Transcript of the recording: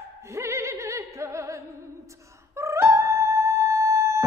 Elegant.